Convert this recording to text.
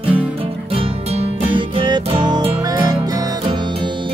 Y que tú me querías.